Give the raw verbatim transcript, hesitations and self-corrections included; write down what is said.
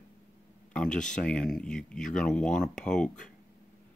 I'm just saying you, you're gonna wanna poke.